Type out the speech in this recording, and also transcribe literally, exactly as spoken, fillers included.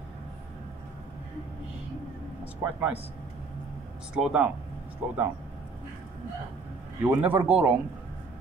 That's quite nice. Slow down, slow down. You will never go wrong.